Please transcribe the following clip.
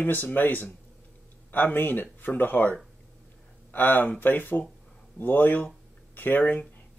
Miss Amazing. I mean it from the heart. I am faithful, loyal, caring,